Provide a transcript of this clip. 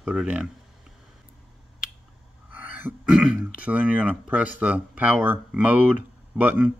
Put it in. So then you're going to press the power mode button.